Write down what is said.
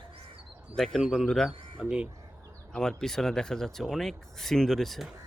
দেখেন বন্ধুরা, আমি আমার পিছনে দেখা যাচ্ছে অনেক সিম ধরেছে।